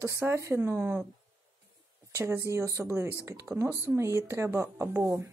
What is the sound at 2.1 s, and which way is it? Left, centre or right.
Speech, right.